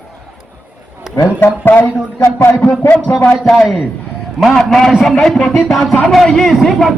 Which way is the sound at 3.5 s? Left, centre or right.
Centre.